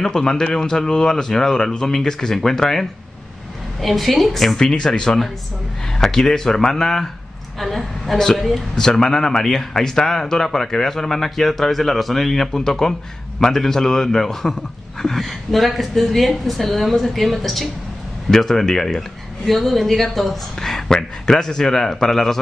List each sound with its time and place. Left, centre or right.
0.0 s a woman's voice: centre
4.6 s a woman's voice: centre
8.9 s a woman's voice: centre